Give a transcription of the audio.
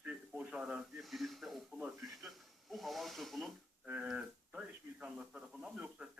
Boş araziye, birisi de okula düştü. Bu havan topunun DAEŞ militanları tarafından mı yoksa